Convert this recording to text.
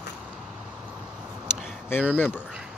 And remember,